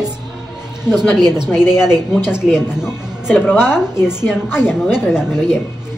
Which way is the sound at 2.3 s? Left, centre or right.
Centre.